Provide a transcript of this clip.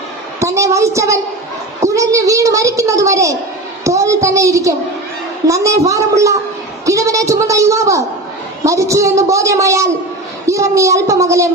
തന്നെ വഹിച്ചവൻ കുഴഞ്ഞു വീണ് മരിക്കുന്നത് വരെ തോളിൽ തന്നെ ഇരിക്കും. നന്നേ ഭാരമുള്ള കിഴവനെ ചുമന്ന യുവാവ് മരിച്ചു എന്ന് ബോധ്യമായാൽ ഇറങ്ങി അല്പമകലെ.